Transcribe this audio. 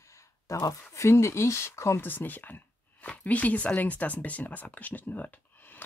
Darauf, finde ich, kommt es nicht an. Wichtig ist allerdings, dass ein bisschen was abgeschnitten wird.